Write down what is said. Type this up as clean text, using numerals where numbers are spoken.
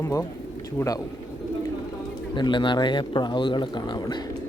ചൂടാവും. ഇതല്ലേ നിറയെ പ്രാവുകളെ കാണാം അവിടെ.